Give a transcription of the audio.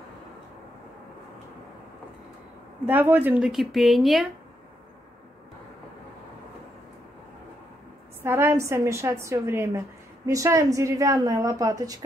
Доводим до кипения. Стараемся мешать все время. Мешаем деревянной лопаточкой.